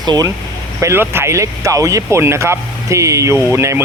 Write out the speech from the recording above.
0เป็นรถไถเล็กเก่าญี่ปุ่นนะครับ ที่อยู่ในเมือง